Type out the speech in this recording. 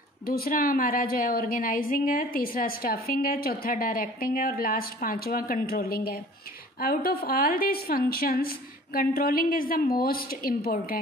दूसरा हमारा जो है ऑर्गेनाइजिंग है, तीसरा स्टाफिंग है, चौथा डायरेक्टिंग है और लास्ट पांचवा कंट्रोलिंग है। Out of all these functions, controlling is the most important.